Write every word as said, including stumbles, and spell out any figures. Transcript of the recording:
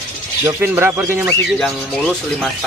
Jovin berapa harganya Mas Sigit? Yang mulus lima.